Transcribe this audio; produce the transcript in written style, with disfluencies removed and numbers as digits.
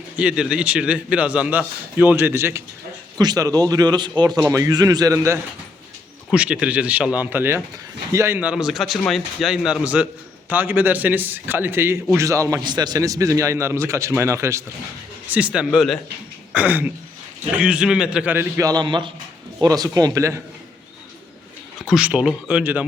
Yedirdi, içirdi. Birazdan da yolcu edecek. Kuşları dolduruyoruz. Ortalama 100'ün üzerinde kuş getireceğiz inşallah Antalya'ya. Yayınlarımızı kaçırmayın. Yayınlarımızı takip ederseniz, kaliteyi ucuza almak isterseniz bizim yayınlarımızı kaçırmayın arkadaşlar. Sistem böyle. 120 metrekarelik bir alan var. Orası komple kuş dolu. Önceden